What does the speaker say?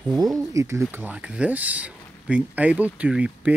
Will it look like this? Being able to repair